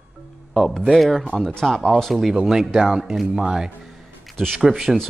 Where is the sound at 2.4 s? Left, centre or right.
Centre.